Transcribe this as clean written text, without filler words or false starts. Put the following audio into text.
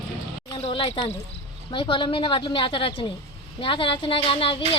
15 రోజులు అవుతుంది. మరి పొలం మీద వడ్లు మేత వచ్చినాయి. మేత వచ్చినా కానీ అవి.